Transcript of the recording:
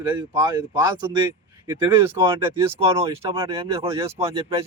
ఇది ఫాల్స్ ఉంది, ఇది తిరిగి తీసుకోవాలంటే తీసుకోను, ఇష్టమైనట్టు ఏం చేసుకోవడం చేసుకో అని చెప్పేసి.